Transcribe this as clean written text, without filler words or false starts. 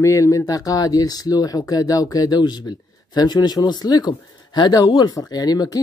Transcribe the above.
المنطقة ديال الشلوح وكذا وكذا والجبل. فهمتوني شنو نوصل لكم؟ هذا هو الفرق، يعني ما كاين.